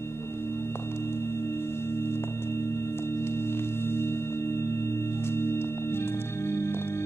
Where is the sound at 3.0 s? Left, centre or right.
Left.